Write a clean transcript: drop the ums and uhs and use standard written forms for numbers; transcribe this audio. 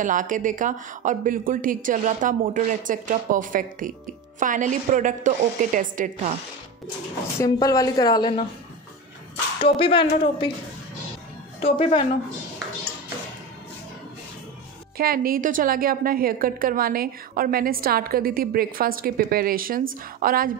चला के देखा और बिल्कुल ठीक चल रहा था, motor etcetera perfect थी। फाइनली प्रोडक्ट तो ओके टेस्टेड था। सिंपल वाली करा लेना। टोपी पहनो, टोपी टोपी पहनो। खैर नहीं तो चला गया अपना हेयर कट करवाने और मैंने स्टार्ट कर दी थी ब्रेकफास्ट की प्रिपरेशंस। और आज।